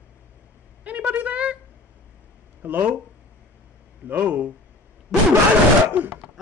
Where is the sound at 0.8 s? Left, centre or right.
Right.